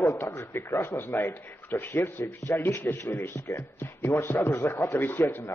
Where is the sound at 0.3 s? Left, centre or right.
Left.